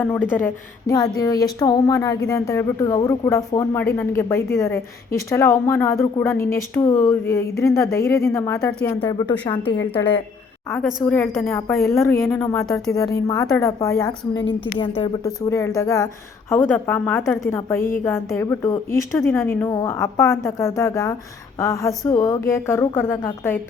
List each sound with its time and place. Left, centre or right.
0.0 s a woman's voice: centre